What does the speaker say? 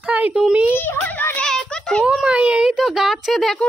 কোথায় তুমি? ও মা, এই তো গাছে দেখো।